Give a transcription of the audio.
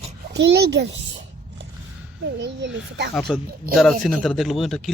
কি লেগে গেছে? আপনার যারা চিনেন তারা দেখলে বুঝেন এটা কি।